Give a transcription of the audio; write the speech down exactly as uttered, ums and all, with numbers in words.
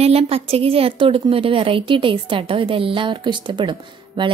എല്ലാം പച്ചയ്ക്ക് ചേർത്ത് കൊടുക്കുമ്പോൾ ഒരു വെറൈറ്റി ടേസ്റ്റ് ആട്ടോ. ഇതെല്ലാവർക്കും ഇഷ്ടപ്പെടും. വളരെ.